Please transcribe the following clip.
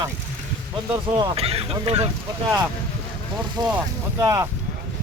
1500, 1550, 1650.